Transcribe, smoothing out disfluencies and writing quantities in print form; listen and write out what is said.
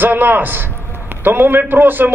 За нас. Тому ми просимо.